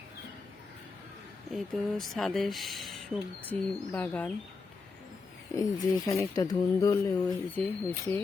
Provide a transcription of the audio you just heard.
এই তো ছাদের সবজি বাগান। এই যে এখানে একটা ধুন্দল এই যে হয়েছে।